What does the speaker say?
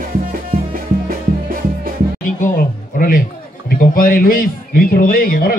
Nico, órale, mi compadre Luis, Luis Rodríguez, órale.